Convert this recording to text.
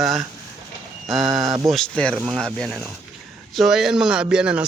Booster, mga abyan, ano. So ayan, mga abyan, ano.